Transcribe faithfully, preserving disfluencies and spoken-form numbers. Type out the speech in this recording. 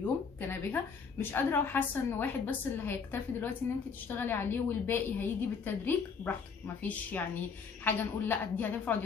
اليوم كان بها. مش قادرة وحاسه ان واحد بس اللي هيكتفي دلوقتي ان انت تشتغلي عليه والباقي هيجي بالتدريج، براحتك، مفيش يعني حاجة نقول لا دي هتنفع.